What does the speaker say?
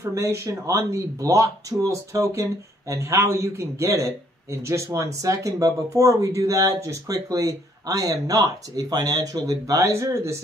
Information on the BlockTools token and how you can get it in just 1 second. But before we do that, just quickly, I am not a financial advisor. This